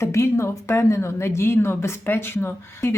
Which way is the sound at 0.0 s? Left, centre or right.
Left.